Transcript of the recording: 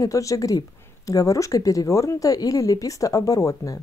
И тот же гриб. Говорушка перевернутая или леписта оборотная.